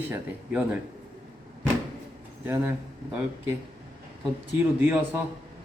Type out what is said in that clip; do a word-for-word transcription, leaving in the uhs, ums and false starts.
돼. 면을 면을 넓게 더 뒤로 뉘어서.